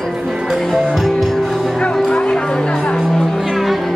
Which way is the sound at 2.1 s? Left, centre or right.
Centre.